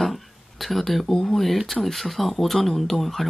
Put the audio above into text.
제가 내일 오후에 일정이 있어서 오전에 운동을 가려고.